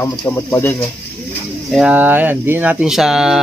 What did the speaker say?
Kamot-kamot pa din, no? Kaya, ayan, di natin siya.